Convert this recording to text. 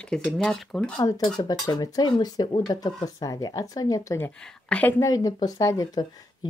Ziemniaczków, no ale to zobaczymy. Co jemu się uda, to posadzi, a co nie, to nie. A jak nawet nie posadzi, to